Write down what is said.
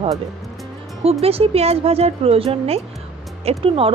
হবে। খুব বেশি পেঁয়াজ ভাজার প্রয়োজন নেই, একটু নরম।